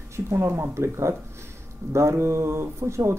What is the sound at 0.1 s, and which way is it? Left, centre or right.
Speech, right.